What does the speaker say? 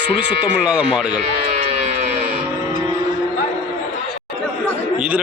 சுழி சுத்தம் இல்லாத மாடுகள். இது.